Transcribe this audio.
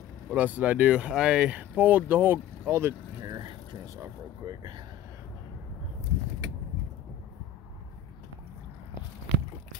What else did I do? I pulled the whole, all the, here, turn this off real quick.